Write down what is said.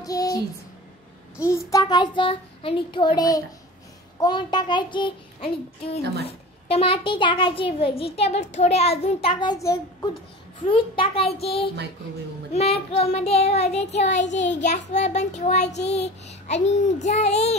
चीज. चीज टाकायचं आणि थोडे कॉर्न टाकायचे आणि टमाटे. टमाटे टाकायचे, व्हेजिटेबल थोडे अजून टाकायचे, कुछ फ्रूट टाकायचे. मायक्रोवेव्ह मध्ये. मायक्रोमध्ये ठेवायचे, गॅसवर पण ठेवायचे आणि झाले.